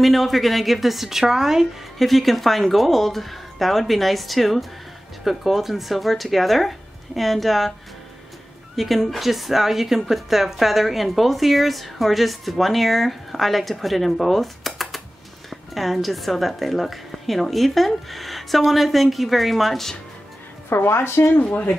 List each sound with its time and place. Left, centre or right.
0.0 s speech: centre
2.0 s speech: centre
8.7 s speech: centre
20.7 s speech: left
21.4 s speech: left